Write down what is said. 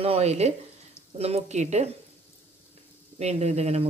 Oil ഒന്ന് മുക്കിയിട്ട് വീണ്ടും ഇതിങ്ങനെ.